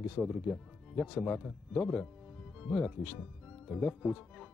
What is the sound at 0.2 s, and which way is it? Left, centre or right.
Speech, left.